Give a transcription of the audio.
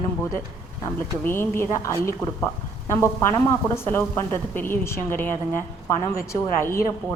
பண்ணும்போது நம்மளுக்கு வேண்டியதை அள்ளி கொடுப்பா. நம்ம பணமாக கூட செலவு பண்ணுறது பெரிய விஷயம் கிடையாதுங்க. பணம் வச்சு ஒரு ஐயரை.